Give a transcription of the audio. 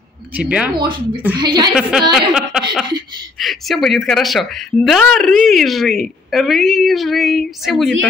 Тебя? Ну, может быть, я не знаю. Все будет хорошо. Да, рыжий, рыжий. Все будет.